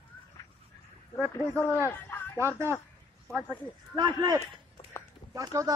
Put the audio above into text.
अरे फिर 4 10 5 25 लास्ट ले 4 14।